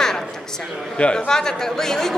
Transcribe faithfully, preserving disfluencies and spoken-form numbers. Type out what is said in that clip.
Määratakse. Ja, ja. No vaadata või õigu-